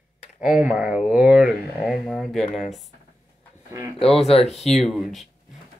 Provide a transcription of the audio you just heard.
Oh my lord and oh my goodness. Those are huge.